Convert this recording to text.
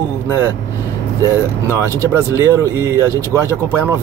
né? Não, a gente é brasileiro e a gente gosta de acompanhar novela.